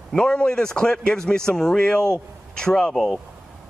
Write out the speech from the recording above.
Normally this clip gives me some real trouble.